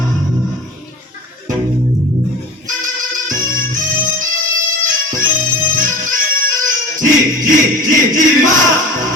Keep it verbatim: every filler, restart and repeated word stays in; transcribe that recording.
G G G G.